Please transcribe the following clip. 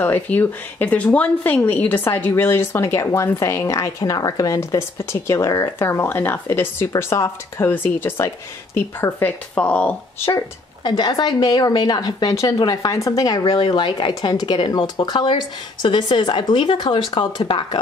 So if there's one thing that you decide you really just want to get one thing, I cannot recommend this particular thermal enough. It is super soft, cozy, just like the perfect fall shirt. And as I may or may not have mentioned, when I find something I really like, I tend to get it in multiple colors. So this is, I believe the color's called Tobacco.